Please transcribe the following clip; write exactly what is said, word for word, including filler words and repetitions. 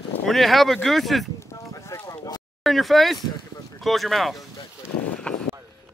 When you have a goose's in your face, close your mouth.